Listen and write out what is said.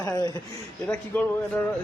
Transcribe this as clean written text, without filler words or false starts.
এটা কি করবো, এটা।